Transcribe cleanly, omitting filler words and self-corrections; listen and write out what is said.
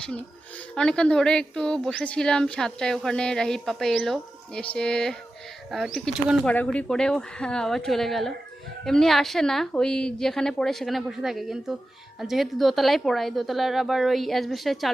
আসেনি। অনেকক্ষণ ধরে একটু বসেছিলাম ছাদটায়, ওখানে রাহির পাপা এলো, এসে একটু কিছুক্ষণ ঘোরাঘুরি করেও আবার চলে গেল। এমনি আসে না, ওই যেখানে পড়ে সেখানে বসে থাকে, কিন্তু যেহেতু দোতলায় পড়ায়, দোতলার আবার ওই অ্যাসবেস্টার চাল।